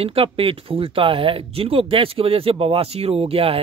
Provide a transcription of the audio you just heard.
जिनका पेट फूलता है, जिनको गैस की वजह से बवासीर हो गया है।